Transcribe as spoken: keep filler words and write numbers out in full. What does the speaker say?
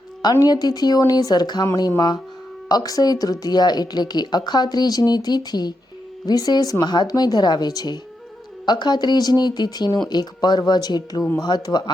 અન્ય તિથિઓની સરખામણીમાં અક્ષય તૃતીયા એટલે કે અખાત્રીજની તિથિ વિશેષ મહાત્મય ધરાવે છે. અખાત્રીજની તિથિનું એક પર્વ જેટલું મહત્વ.